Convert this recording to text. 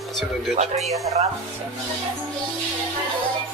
128. 4 GB de RAM. Sí.